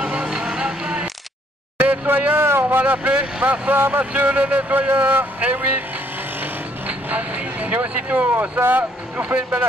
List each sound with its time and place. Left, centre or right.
0.0 s a sound: centre
1.8 s a sound: right
2.4 s vehicle: right
2.8 s speech: right
3.7 s speech: right
4.0 s speech: right
6.4 s vehicle: right
9.3 s speech: right